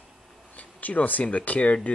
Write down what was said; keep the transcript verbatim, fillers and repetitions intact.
But you don't seem to care, do